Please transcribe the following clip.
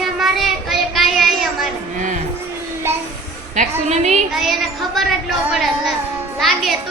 મારે કઈ કાંઈ અહીંયા મારે. હા, લાગતું નથી. એને ખબર જ ન પડે, લાગે.